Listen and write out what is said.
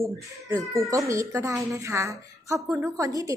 หรือ Google Meet ก็ได้นะคะ ขอบคุณทุกคนที่ติด